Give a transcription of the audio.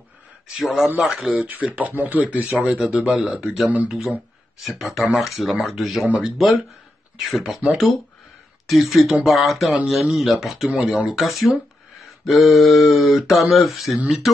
Sur la marque, tu fais le porte-manteau avec tes survêtements à 2 balles, là, de gamin de 12 ans. C'est pas ta marque, c'est la marque de Jérôme Abitbol. Tu fais le porte-manteau. Tu fais ton baratin à Miami, l'appartement, il est en location. Ta meuf, c'est une mytho.